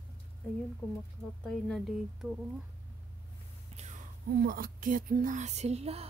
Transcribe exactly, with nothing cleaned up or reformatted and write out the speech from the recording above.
Ayun, kumakatay na dito, oh. Umaakyat na sila.